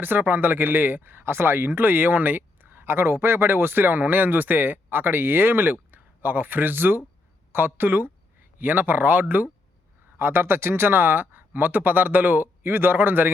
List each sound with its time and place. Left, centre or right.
0.0 s speech: right